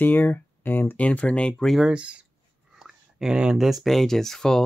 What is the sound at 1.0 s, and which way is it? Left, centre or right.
Speech, left.